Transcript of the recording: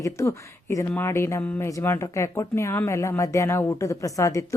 ಆಗಿತ್ತು. ಇದನ್ನು ಮಾಡಿ ನಮ್ಮ ಯಜಮಾನ್ರ ಕೈ ಕೊಟ್ನಿ. ಆಮೇಲೆ ಮಧ್ಯಾಹ್ನ ಊಟದ ಪ್ರಸಾದ ಇತ್ತು.